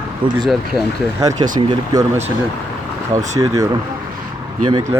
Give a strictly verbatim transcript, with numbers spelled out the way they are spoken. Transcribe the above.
Bu güzel kenti herkesin gelip görmesini tavsiye ediyorum. Yemekler.